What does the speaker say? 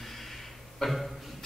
Og